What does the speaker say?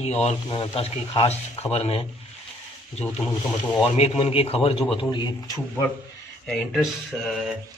और तस की खास खबर ने जो तुम उनको बताऊँ और मैं तुमन की खबर जो बताऊँ ये छू बड़ इंटरेस्ट।